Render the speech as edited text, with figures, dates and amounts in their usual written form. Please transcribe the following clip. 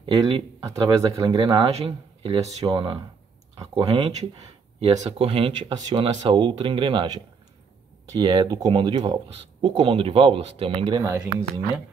Ele, através daquela engrenagem, ele aciona a corrente e essa corrente aciona essa outra engrenagem, que é do comando de válvulas. O comando de válvulas tem uma engrenagenzinha.